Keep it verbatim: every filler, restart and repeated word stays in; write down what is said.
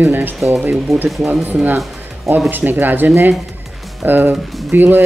Nešto ovaj, u budžetu u odnosu na obične građane. E, bilo je